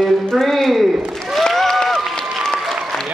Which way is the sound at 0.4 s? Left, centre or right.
Centre.